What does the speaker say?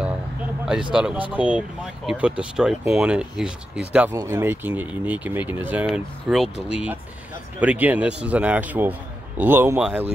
I just thought it was cool. He put the stripe on it. He's definitely making it unique and making his own. Grill delete. But again, this is an actual low mileage.